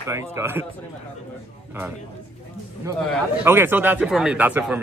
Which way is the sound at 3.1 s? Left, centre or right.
Centre.